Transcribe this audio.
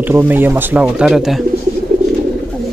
कबूतरों में ये मसला होता रहता है।